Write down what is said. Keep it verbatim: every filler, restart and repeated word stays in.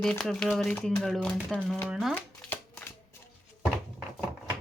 February ತಿಂಗಳು ಅಂತ ನೋಡೋಣ.